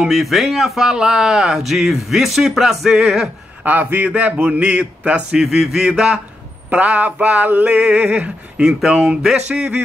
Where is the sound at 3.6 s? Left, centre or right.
Right; by 5.3 s centre.